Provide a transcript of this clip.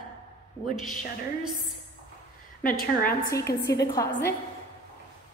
Wood shutters. I'm gonna turn around so you can see the closet.